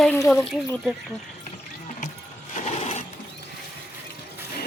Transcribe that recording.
Ingkoropi butek.